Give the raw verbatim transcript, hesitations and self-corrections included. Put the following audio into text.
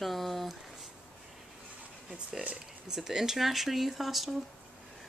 It's the, is it the International Youth Hostel?